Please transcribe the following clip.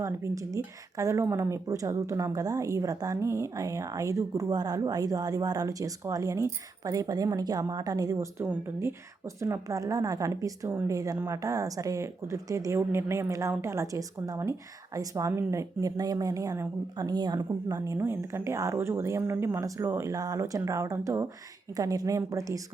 అనిపించింది. కథలో మనం ఎప్పుడు చదువుతున్నాం కదా, ఈ వ్రతాన్ని 5 గురువారాలు 5 ఆదివారాలు చేసుకోవాలి అని పదే పదే మనకి ఆ మాట అనేది వస్తూ ఉంటుంది. వస్తున్నప్పుడల్లా నాకు అనిపిస్తూ ఉండేది అనమాట, సరే కుదిరితే దేవుడి నిర్ణయం ఎలా ఉంటే అలా చేసుకుందామని. అది స్వామి నిర్ణయమే అని అనుకుంటున్నాను నేను. ఎందుకంటే ఆ రోజు ఉదయం నుండి మనసులో ఇలా ఆలోచన రావడంతో ఇంకా నిర్ణయం కూడా తీసుకున్నాను.